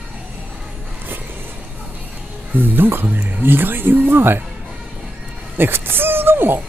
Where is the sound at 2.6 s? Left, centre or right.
Right.